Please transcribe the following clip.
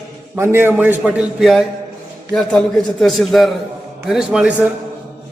माननीय महेश पाटील PI, या तालुक्याचे तहसीलदार गणेश माळी सर.